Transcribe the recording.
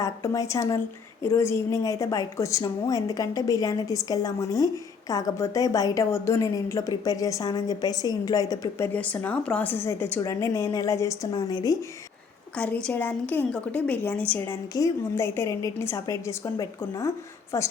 Back to my channel. ఈరోజు evening అయితే బయటకు వచ్చినాము, ఎందుకంటే బిర్యానీ తీసుకెళ్దామని. కాకపోతే బయట వద్దు, నేను ఇంట్లో ప్రిపేర్ చేస్తానని చెప్పేసి ఇంట్లో అయితే ప్రిపేర్ చేస్తున్నా. ప్రాసెస్ అయితే చూడండి నేను ఎలా చేస్తున్నా అనేది. కర్రీ చేయడానికి, ఇంకొకటి బిర్యానీ చేయడానికి. ముందైతే రెండింటిని సపరేట్ చేసుకొని పెట్టుకున్నా. ఫస్ట్.